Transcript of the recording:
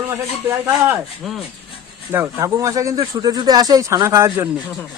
মশাই কি প্রায় খাওয়া হয়? দেখো ঠাকুর মশাই কিন্তু ছুটে ছুটে আসে এই ছানা খাওয়ার জন্য।